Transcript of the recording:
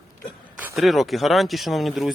3 роки гарантії, шановні друзі.